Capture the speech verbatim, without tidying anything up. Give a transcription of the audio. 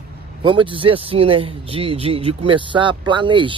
Vamos dizer assim, né? De, de, de começar a planejar.